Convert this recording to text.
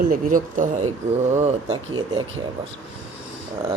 বিরক্ত হয় গো, তাকিয়ে দেখে আবার।